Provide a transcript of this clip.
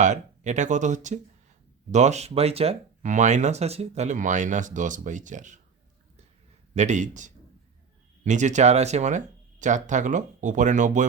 এটা কত হচ্ছে? 10/4, মাইনাস আছে, তাহলে -10/4। That is, নিচে 4 আছে মানে 4 থাকলো, উপরে 90।